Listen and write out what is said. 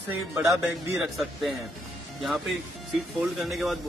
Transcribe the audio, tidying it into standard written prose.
से बड़ा बैग भी रख सकते हैं। यहाँ पे सीट फोल्ड करने के बाद।